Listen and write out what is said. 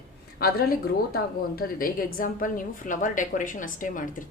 ಅದರಲ್ಲಿ ಗ್ರೋತ್ ಆಗುವಂಥದ್ದಿದೆ. ಈಗ ಎಕ್ಸಾಂಪಲ್, ನೀವು ಫ್ಲವರ್ ಡೆಕೋರೇಷನ್ ಅಷ್ಟೇ ಮಾಡ್ತಿರ್ತೀರಿ.